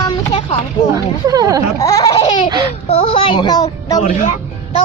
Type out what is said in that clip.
ไม่ใช่ของผม ครับ เอ้ยโอ้ยตกตกอีกแล้วต